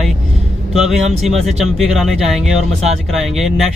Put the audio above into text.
तो अभी हम सीमा से चंपी कराने जाएंगे और मसाज कराएंगे। नेक्स्ट।